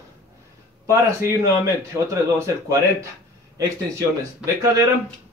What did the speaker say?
Para seguir nuevamente, otra vez vamos a hacer 40 extensiones de cadera.